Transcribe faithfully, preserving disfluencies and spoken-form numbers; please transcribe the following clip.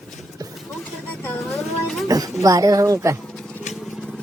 ಭಾರಿ ಸುಂಕ.